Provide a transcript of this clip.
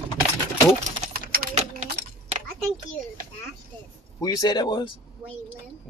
Who? Waylon. I think you're the fastest. Who you said that was? Waylon.